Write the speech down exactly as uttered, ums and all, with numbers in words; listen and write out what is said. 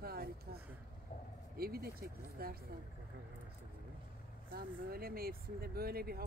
Harika. Evi de çek istersen. Ben böyle mevsimde böyle bir hava.